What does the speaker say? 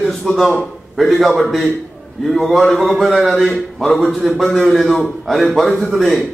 తీసుకుందాం పెళ్లి కాబట్టి, ఇవి ఒకవేళ ఇవ్వకపోయినా కానీ మనకు వచ్చిన ఇబ్బంది ఏమీ లేదు అనే పరిస్థితిని.